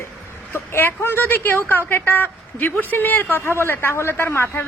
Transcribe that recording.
তো এখন যদি কেউ কাউকে একটা ডিভোর্সি মেয়ের কথা বলে, তাহলে তার মাথা।